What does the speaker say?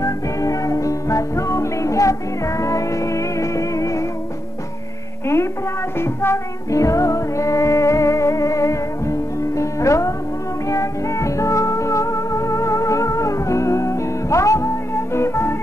Dire, ma tu mi capirai. I prati sono in fiore, profumi anche tu. Ho voglia di morire.